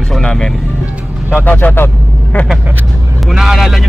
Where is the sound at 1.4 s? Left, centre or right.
Left.